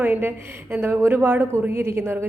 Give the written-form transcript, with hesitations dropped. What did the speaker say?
അതിന്റെ എന്താ ഒരുപാട് കുറുകിയിരിക്കുന്നവർക്ക്.